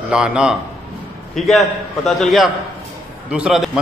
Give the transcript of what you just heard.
लाना। ठीक है, पता चल गया। दूसरा।